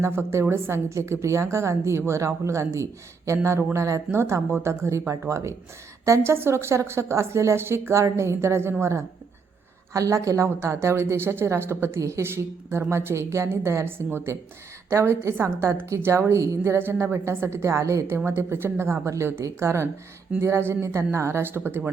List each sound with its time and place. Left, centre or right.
0.0 s a woman's voice: right
9.9 s a woman's voice: right
16.7 s a woman's voice: right
19.0 s a woman's voice: right